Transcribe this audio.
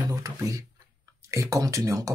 Notre pays. Et continuons.